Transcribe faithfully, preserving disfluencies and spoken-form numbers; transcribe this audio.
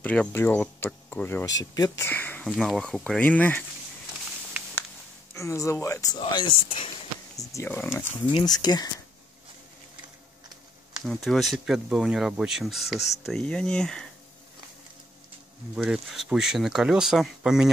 Приобрел вот такой велосипед, аналог Украины. Называется Аист. Сделано в Минске. Вот велосипед был в нерабочем состоянии. Были спущены колеса. Поменял.